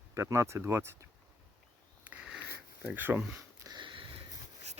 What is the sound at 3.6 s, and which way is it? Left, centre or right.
Sniff, right.